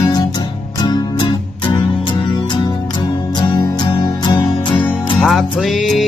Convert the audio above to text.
I play.